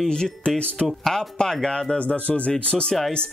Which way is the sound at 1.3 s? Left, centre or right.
Centre.